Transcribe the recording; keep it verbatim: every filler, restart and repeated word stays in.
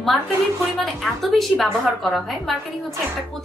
মার্কারির পরিমাণ এত বেশি ব্যবহার করা হয়, মার্কারি হচ্ছে একটা।